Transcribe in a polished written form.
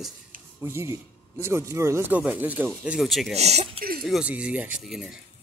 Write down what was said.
We get it. Let's go, bro. Let's go back. Let's go. Let's go check it out. We go see is he actually in there.